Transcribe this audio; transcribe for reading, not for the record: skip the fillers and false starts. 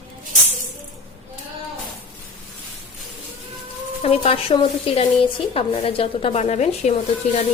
আমি 500 মতো চিড়া নিয়েছি, আপনারা যতটা বানাবেন সে মতো চিড়া।